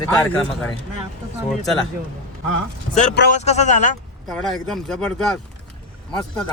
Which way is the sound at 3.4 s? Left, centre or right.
Left.